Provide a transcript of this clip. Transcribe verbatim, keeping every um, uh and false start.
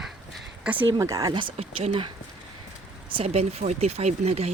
Kasi mag-aalas otso na. seven forty-five na, guys.